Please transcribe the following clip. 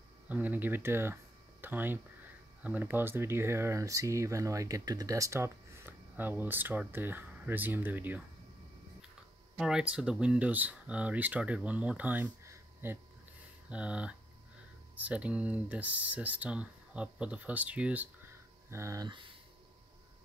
I'm gonna give it a time. I'm gonna pause the video here and see when I get to the desktop, I will resume the video. Alright, so the Windows restarted one more time. It setting this system up for the first use, and